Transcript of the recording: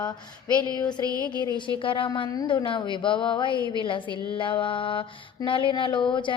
వెలియు Srigiri శిఖరమందున విభవవై విలసిల్లవా. నలినలోచన.